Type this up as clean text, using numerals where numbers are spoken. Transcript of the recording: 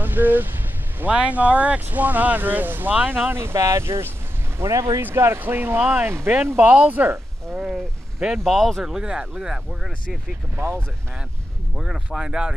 Lang RX 100s, line honey badgers. Whenever he's got a clean line, Ben Balzer. All right. Ben Balzer, look at that, look at that. We're gonna see if he can balls it, man. We're gonna find out.